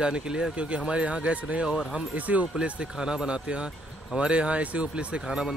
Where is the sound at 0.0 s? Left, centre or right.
Centre.